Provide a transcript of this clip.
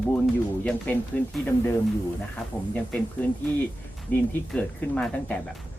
บูรณ์อยู่ยังเป็นพื้นที่เดิมๆอยู่นะครับผมยังเป็นพื้นที่ดินที่เกิดขึ้นมาตั้งแต่แบบ